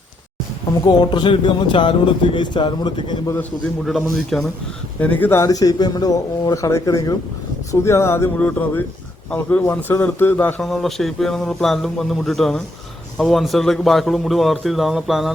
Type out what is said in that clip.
നമുക്ക് ഓട്ടോറിക്ഷ കിട്ടി. നമ്മൾ ചാരുമൂട് എത്തി ഗൈസ്. ചാരുമൂട് എത്തിക്കഴിഞ്ഞപ്പോൾ ശ്രുതി മുടിയിടാൻ വന്നിരിക്കുകയാണ്. എനിക്ക് താടി ഷേപ്പ് ചെയ്യാൻ വേണ്ടി കടയിൽ കയറിയെങ്കിലും ശ്രുതിയാണ് ആദ്യം മുടി വെട്ടുന്നത്. അവൾക്ക് വൺ സൈഡ് എടുത്ത് ഇതാക്കണം എന്നുള്ള ഷേപ്പ് ചെയ്യണം എന്നുള്ള പ്ലാനിലും വന്ന് മുടിയിട്ടാണ്. അപ്പോൾ വൺ സൈഡിലേക്ക് ബാക്കിയുള്ള മുടി വളർത്തിയിടാനുള്ള പ്ലാനാണ്.